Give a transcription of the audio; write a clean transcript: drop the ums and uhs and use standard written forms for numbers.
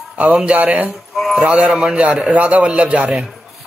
अब हम जा रहे हैं राधा रमन जा रहे हैं, राधा वल्लभ जा रहे हैं।